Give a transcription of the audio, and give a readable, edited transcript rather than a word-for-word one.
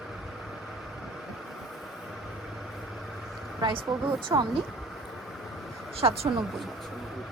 Price পড়বে হচ্ছে only 790।